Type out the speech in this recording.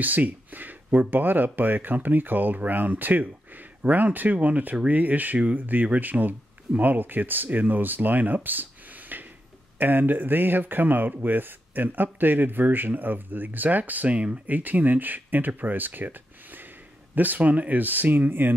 Were bought up by a company called Round2. Round 2 wanted to reissue the original model kits in those lineups, and they have come out with an updated version of the exact same 18-inch Enterprise kit. This one is seen in